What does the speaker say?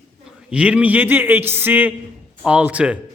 27 eksi 6.